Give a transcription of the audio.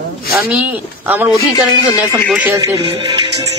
আমি আমার অধিকারের জন্য এখন বসে আছি আমি।